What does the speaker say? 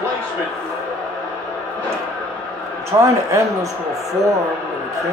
I'm trying to end this with a forearm, but I can't.